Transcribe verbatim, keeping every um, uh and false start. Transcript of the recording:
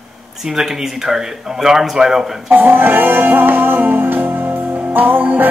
Seems like an easy target. His arms wide open.